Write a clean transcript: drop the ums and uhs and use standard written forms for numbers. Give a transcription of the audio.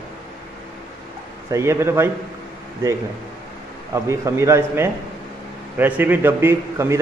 सही है मेरे भाई, देख लें। अभी खमीरा इसमें वैसे भी डब्बी खमीरा।